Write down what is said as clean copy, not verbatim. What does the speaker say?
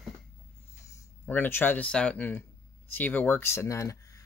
We're going to try this out and see if it works, and then